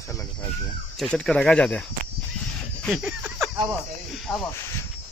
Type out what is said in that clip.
अच्छा लग रहा है भैया। चचट करेगा ज़्यादा। अब।